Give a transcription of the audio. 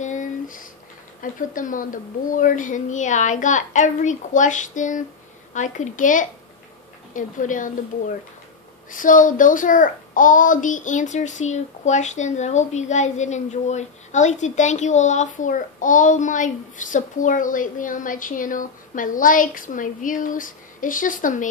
I put them on the board, and yeah, I got every question I could get and put it on the board. So those are all the answers to your questions. I hope you guys did enjoy. I'd like to thank you a lot for all my support lately on my channel, my likes, my views. It's just amazing.